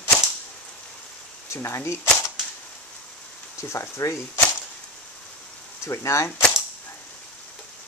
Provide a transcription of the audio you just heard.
290, 253, 289.